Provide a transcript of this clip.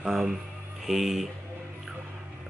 He